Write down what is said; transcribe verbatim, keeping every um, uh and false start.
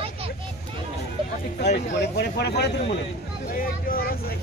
পরে পরে পরে পরে তুমি মনে।